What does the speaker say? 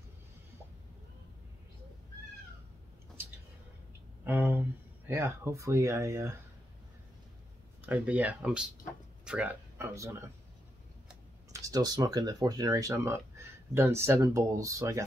Yeah, hopefully but yeah, I'm forgot I was gonna still smoking the fourth generation. I'm up. I've done 7 bowls, so I got